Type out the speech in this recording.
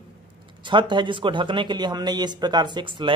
छत है जिसको ढकने के लिए हमने ये इस प्रकार से एक स्लैब।